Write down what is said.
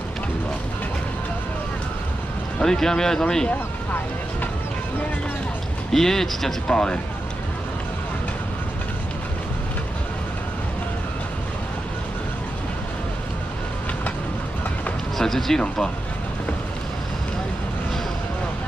对吧？啊，你今日欲爱啥物？伊彼一只100咧。三只鸡200。